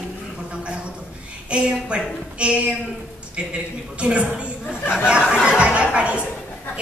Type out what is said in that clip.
Me importa un carajo todo. Bueno, Que les estaba leyendo a Natalia París.